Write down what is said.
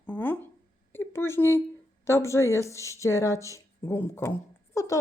O, i później dobrze jest ścierać gumką, bo to